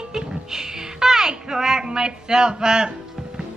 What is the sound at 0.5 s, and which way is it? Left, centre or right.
Music, centre.